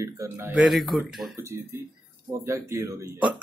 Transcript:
करना, very good, बहुत कुछ चीज़ थी वो अब जाके क्लियर हो गई है। और।